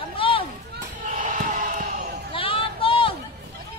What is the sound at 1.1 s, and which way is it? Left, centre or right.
Basketball bounce, right.